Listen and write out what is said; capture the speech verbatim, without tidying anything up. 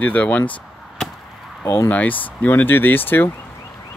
Do the ones. Oh, nice. You wanna do these two?